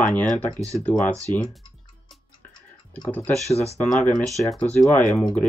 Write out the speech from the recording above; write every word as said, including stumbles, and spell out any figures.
takiej sytuacji. Tylko to też się zastanawiam jeszcze, jak to z U I-em ugryźć.